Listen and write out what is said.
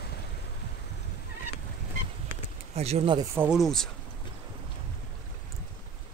La giornata è favolosa.